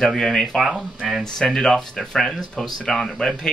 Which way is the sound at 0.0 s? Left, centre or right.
Centre.